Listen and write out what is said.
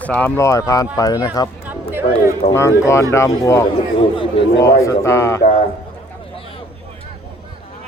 300ผ่านไปนะครับ มังกรดำบวก ออสตาร์